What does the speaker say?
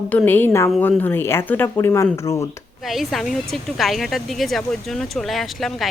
নেই, নামগন্ধ নেই, এতটা পরিমাণ রোদ। গাইস আমি হচ্ছে একটু গাইঘাটার দিকে যাবো, এর জন্য চলে আসলাম।